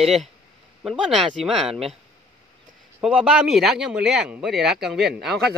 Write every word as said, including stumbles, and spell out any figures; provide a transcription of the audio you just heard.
เด้ มันบ่น่าสิมาหั่นแหม เพราะว่าบ้ามีดักยามมื้อแลงบ่ได้ดักกลางเว้นเอาคัน